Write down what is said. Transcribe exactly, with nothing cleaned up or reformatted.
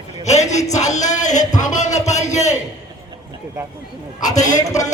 हे जी चाललंय हे थांबवलं पाहिजे. आता एक.